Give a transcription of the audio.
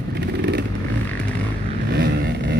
(no speech)